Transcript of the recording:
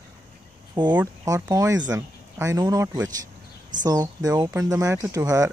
Food or poison, I know not which. So they opened the matter to her.